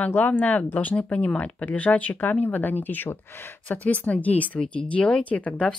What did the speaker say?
Главное, должны понимать, под лежачий камень вода не течет. Соответственно, действуйте, делайте, и тогда